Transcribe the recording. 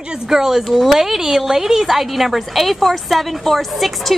Gorgeous girl is Lady. Lady's ID number is A47462.